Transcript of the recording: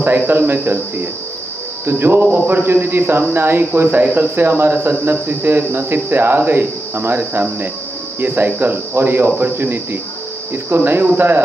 Cycle में चलती है। तो जो अपॉर्चुनिटी सामने आई, कोई साइकिल से हमारे सदनसीब से नसीब से आ गई हमारे सामने ये साइकिल और ये अपॉर्चुनिटी, इसको नहीं उठाया।